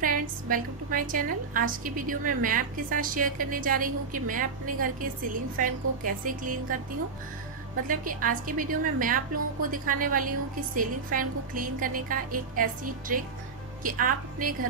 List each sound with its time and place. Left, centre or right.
0.0 s a woman's voice: right
7.9 s a woman's voice: right